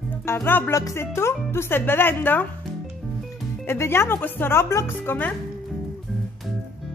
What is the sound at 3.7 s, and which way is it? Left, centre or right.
Speech, left.